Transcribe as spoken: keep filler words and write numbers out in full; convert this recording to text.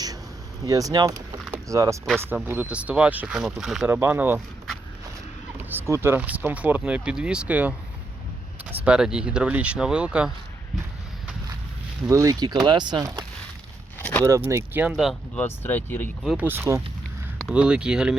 Я зняв. Зараз просто буду тестувати, щоб воно тут не тарабанило. Скутер з комфортною підвіскою. Спереді гідравлічна вилка, великі колеса, виробник Kenda, двадцять третій рік випуску, великий гальмівний.